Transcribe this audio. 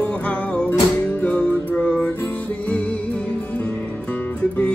How real those roses seem to be.